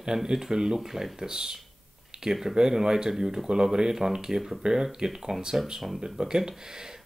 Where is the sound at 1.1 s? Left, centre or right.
Right.